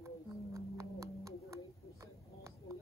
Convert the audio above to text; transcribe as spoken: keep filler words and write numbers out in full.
Mm.